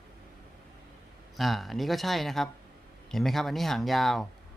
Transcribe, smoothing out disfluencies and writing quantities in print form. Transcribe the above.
อันนี้ก็ใช่นะครับ เห็นไหมครับ อันนี้หางยาว